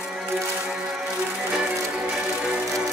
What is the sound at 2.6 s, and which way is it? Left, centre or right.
Music, right.